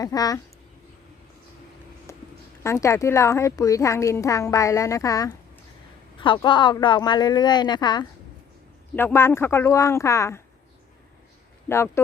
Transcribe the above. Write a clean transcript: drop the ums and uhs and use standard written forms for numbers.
นะคะ หลังจากที่เราให้ปุ๋ยทางดินทางใบแล้วนะคะ เขาก็ออกดอกมาเรื่อยๆนะคะ ดอกบานเขาก็ร่วงค่ะ ดอก